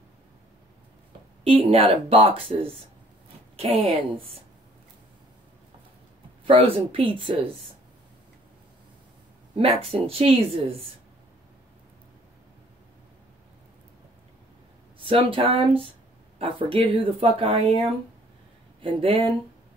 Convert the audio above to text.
Eating out of boxes, cans, frozen pizzas, macs and cheeses. Sometimes I forget who the fuck I am, and then